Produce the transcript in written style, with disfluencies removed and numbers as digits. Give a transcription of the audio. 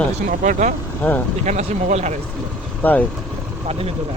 Operator এখানে এসে mobile হারাইছিল। তাই? পানির ভিতরে।